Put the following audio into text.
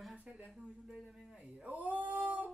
Hace un Chulay también ahí. ¡Oh!